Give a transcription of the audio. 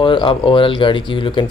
और आप ओवरऑल गाड़ी की भी लुक एंड।